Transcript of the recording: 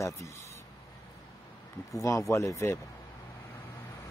La vie. Nous pouvons avoir les verbes.